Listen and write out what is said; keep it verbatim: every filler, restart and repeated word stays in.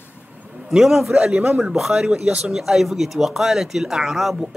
Niyo mpamvu rero Al-Imam al-Bukhari we iyo asomye aya ivuga iti waqalat al-a'rabu.